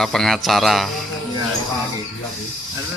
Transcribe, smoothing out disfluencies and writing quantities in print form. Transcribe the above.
Pengacara.